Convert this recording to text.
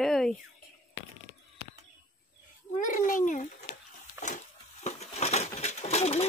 ओइ।